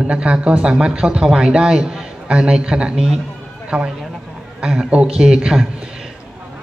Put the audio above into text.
นะคะ ก็สามารถเข้าถวายได้ ในขณะนี้ถวายแล้วนะคะโอเคค่ะ